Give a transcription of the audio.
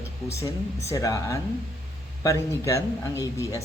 Batikpusin, siraan, parinigan ang ABS.